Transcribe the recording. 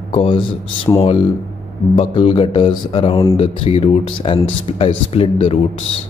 Cause small buccal gutters around the three roots and I split the roots.